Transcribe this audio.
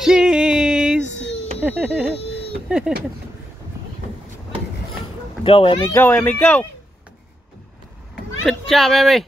Cheese! Go, Emmy, go, Emmy, go! Good job, Emmy!